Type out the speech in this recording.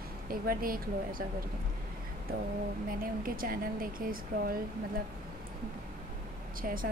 एक बार देख लो ऐसा करके। तो मैंने उनके चैनल देखे, स्क्रॉल मतलब 6-7।